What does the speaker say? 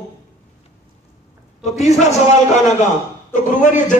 तो तीसरा सवाल काना का, तो गुरुवर ये।